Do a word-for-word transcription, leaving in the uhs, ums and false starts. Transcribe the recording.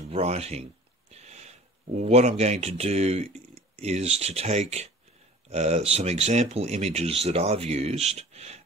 Writing. What I'm going to do is to take uh, some example images that I've used.